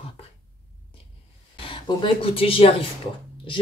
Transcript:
Après. Bon, ben écoutez, j'y arrive pas.